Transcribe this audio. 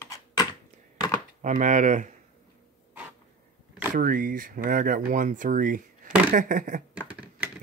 I'm out of threes. Well, I got 1 3.